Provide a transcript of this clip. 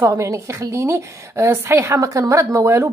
Forme، يعني كيخليني صحيحه، ما كنمرض ما والو.